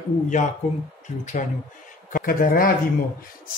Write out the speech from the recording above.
U jakom ključanju. Kada radimo.